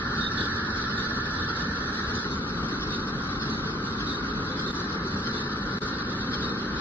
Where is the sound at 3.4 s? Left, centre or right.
Left.